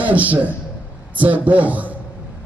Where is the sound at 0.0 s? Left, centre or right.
Centre.